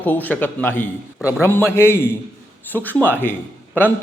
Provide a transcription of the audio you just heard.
होऊ शकत नाही. परब्रह्म हेही सूक्ष्म आहे, परंतु.